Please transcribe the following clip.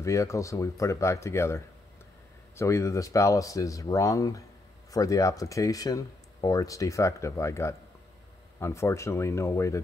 Vehicle, so we put it back together. So either this ballast is wrong for the application or it's defective. I got, unfortunately, no way to